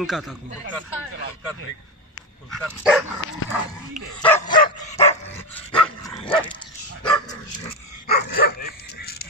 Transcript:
Culcat acum. Culcat, culcat, break. Culcat.